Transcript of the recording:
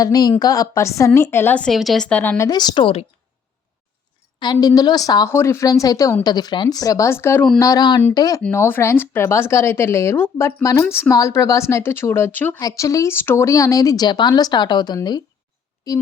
ఇంకా ఆ పర్సన్ని ఎలా సేవ్ చేస్తారు అన్నది స్టోరీ. అండ్ ఇందులో సాహో రిఫరెన్స్ అయితే ఉంటుంది ఫ్రెండ్స్. ప్రభాస్ గారు ఉన్నారా అంటే నో ఫ్రెండ్స్, ప్రభాస్ గారు అయితే లేరు. బట్ మనం స్మాల్ ప్రభాస్ని అయితే చూడొచ్చు. యాక్చువల్లీ స్టోరీ అనేది జపాన్లో స్టార్ట్ అవుతుంది. ఈ